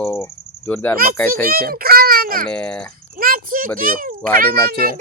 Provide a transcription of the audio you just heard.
જોરદાર મકાઈ થઈ છે અને બધી વાડીમાં છે.